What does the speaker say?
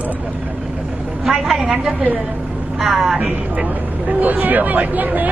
ไม่ถ้าอย่างนั้นก็คือ ที่เป็นตัวเชื่อมไว้